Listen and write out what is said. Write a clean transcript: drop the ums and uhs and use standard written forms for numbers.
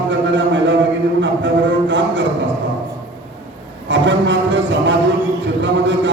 करणाऱ्या महिला भगिनी म्हणून आपल्याबरोबर काम करत असतात. आपण मात्र सामाजिक क्षेत्रामध्ये काम.